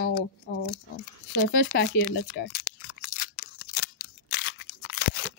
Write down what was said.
So first pack here, let's go.